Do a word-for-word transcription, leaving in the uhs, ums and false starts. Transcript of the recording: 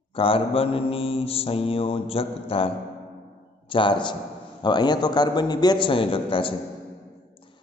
કાર્બનની સંયોજકતા ચાર છે. હવે અહીંયા તો કાર્બનની બે જ સંયોજકતા છે.